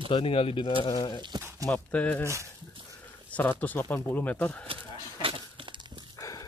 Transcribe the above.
Kita ningali dina map teh 180 meter.